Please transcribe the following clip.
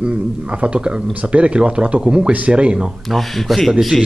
Ha fatto sapere che lo ha trovato comunque sereno, no? In questa decisione.